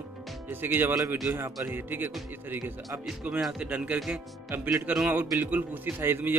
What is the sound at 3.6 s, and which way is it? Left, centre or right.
Speech, centre.